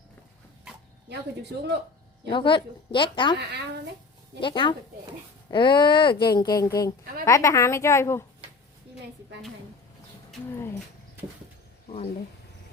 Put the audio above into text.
ย่อขึ้นจุสูงลูก ยกขึ้นเย็กเอา เอาเลย เย็กเอา เออ เก่งเก่งเก่งไปไปหาแม่จ้อยผู้ พี่แม่สิปันให้ เฮ้ยอ่อนเลย